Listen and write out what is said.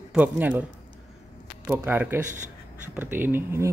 Boxnya lur, box hardcase seperti ini. Ini.